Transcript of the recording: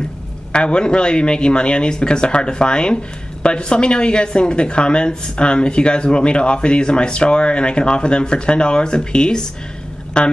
I wouldn't really be making money on these because they're hard to find. But just let me know what you guys think in the comments. If you guys would want me to offer these in my store, and I can offer them for $10 a piece.